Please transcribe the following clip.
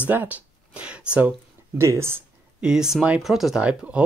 That. So this is my prototype of